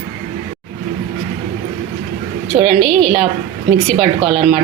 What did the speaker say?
చూడండి, ఇలా మిక్సీ పట్టుకోవాలన్నమాట.